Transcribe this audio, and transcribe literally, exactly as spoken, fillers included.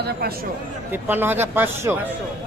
তিপ্পান্ন হাজার পাঁচশো।